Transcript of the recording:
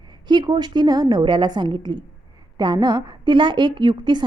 ही गोष्ट तिनं नवऱ्याला सांगितली. त्यानं तिला एक युक्ती.